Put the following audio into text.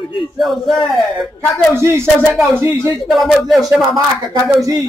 Seu Zé, cadê o Giz? Seu Zé Galgi, gente, pelo amor de Deus, chama a marca, cadê o Giz?